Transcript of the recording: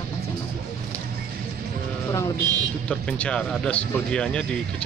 Kurang lebih. Itu terpencar, ada sebagiannya di